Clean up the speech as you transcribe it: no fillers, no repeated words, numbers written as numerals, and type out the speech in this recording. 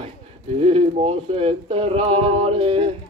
Imos enterrar.